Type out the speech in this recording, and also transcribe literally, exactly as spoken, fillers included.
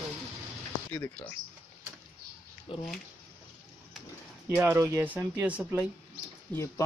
ये दिख रहा है। ये आर ओ गया S M P S supply, ये।